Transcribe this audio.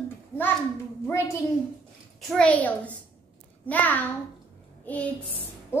Not breaking trails. Now it's.